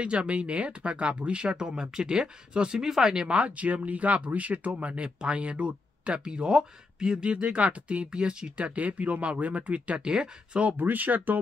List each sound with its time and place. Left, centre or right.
0.0 s speech: right; by 3.3 s centre
3.3 s speech: right
8.6 s speech: right
10.0 s speech: right
10.8 s speech: right